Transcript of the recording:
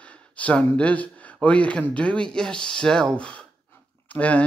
sanders, or you can do it yourself.